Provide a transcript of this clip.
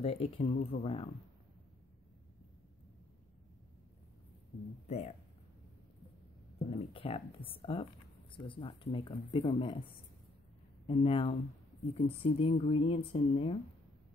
That it can move around. There. Let me cap this up so as not to make a bigger mess. And now you can see the ingredients in there.